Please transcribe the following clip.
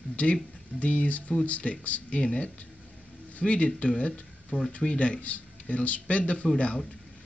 Dip these food sticks in it, feed it to it for 3 days. It'll spit the food out.